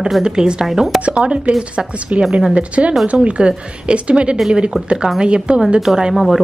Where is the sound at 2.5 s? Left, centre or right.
Right.